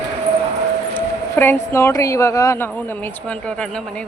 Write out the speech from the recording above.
Friends ನೋಡ್ರಿ, ಇವಾಗ ನಾವು ನಮ್ಮ ಯಜಮಾನ್ರವ್ರ ಅಣ್ಣ ಮನೆಗೆ.